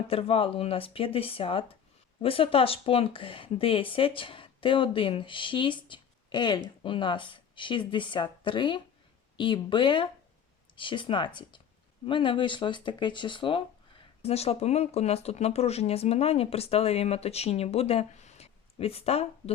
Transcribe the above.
Валу у нас 50, висота шпонки 10, Т1 6, L у нас 63 і B 16. У мене вийшло ось таке число. Знайшла помилку, у нас тут напруження зминання при сталевій маточині буде від 100 до